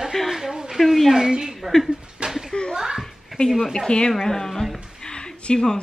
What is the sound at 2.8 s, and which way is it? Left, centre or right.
Chuckle, right.